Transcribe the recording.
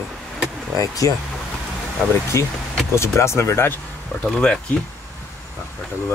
Vai aqui, ó. Abre aqui. Encosto de braço, na verdade. Porta-luva é aqui. Porta-luva.